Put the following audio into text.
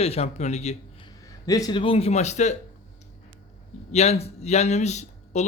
Şampiyon Ligi. Neyse de bugünkü maçta yenmemiz.